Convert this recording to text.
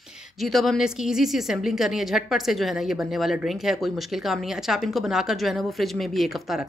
जी। तो अब हमने इसकी ईजी सी असेंबलिंग करनी है, झटपट से जो है ना ये बनने वाला ड्रिंक है, कोई मुश्किल काम नहीं है। अच्छा, आप इनको बनाकर जो है ना वो फ्रिज में भी एक हफ्ता रख